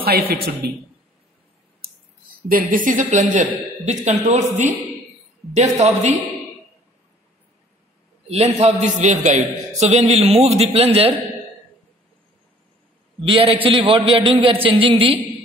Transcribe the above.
5 it should be. Then this is a plunger which controls the depth of the length of this waveguide. So when we move the plunger, we are actually, what we are doing, we are changing the